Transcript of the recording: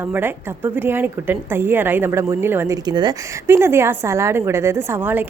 നമ്മുടെ കപ്പ ബിരിയാണി കുട്ടൻ തയ്യാറായി നമ്മുടെ മുന്നിൽ വന്നിരിക്കുന്നത്. പിന്നെ അതേ ആ സലാഡും കൂടെ, അതായത് സവാളയൊക്കെ.